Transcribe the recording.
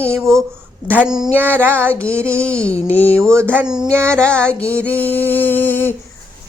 ನೀವು ಧನ್ಯರಾಗಿರಿ, ನೀವು ಧನ್ಯರಾಗಿರಿ.